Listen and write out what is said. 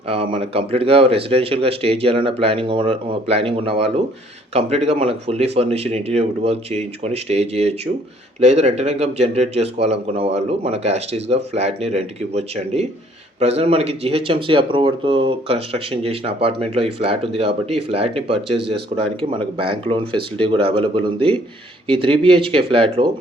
మనకు కంప్లీట్గా రెసిడెన్షియల్గా స్టే చేయాలన్న ప్లానింగ్ ఉన్న వాళ్ళు కంప్లీట్గా మనకు fully furnished interior wood work చేయించుకొని స్టే చేయొచ్చు. లేదా rental income generate చేసుకోవాలనుకున్న వాళ్ళు మనకు యాస్టీస్గా ఫ్లాట్ని రెంట్కి ఇవ్వచ్చండి. ప్రజెంట్ మనకి జిహెచ్ఎంసీ అప్రూవర్తో కన్స్ట్రక్షన్ చేసిన అపార్ట్మెంట్లో ఈ ఫ్లాట్ ఉంది కాబట్టి ఈ ఫ్లాట్ని పర్చేస్ చేసుకోవడానికి మనకు bank loan facility కూడా అవైలబుల్ ఉంది. ఈ 3 BHK ఫ్లాట్లో.